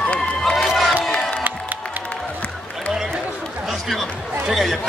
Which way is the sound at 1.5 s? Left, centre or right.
Right.